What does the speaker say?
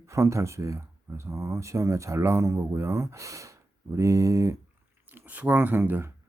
프론탈수예요. 그래서 시험에 잘 나오는 거고요. 우리 수강생들.